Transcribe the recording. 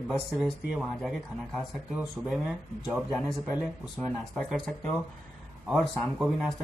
बस से भेजती है, वहाँ जाके खाना खा सकते हो। सुबह में जॉब जाने से पहले उसमें नाश्ता कर सकते हो और शाम को भी नाश्ता।